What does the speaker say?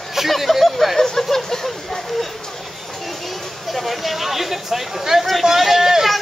Shoot him anyway. Come on, you can take it. Everybody!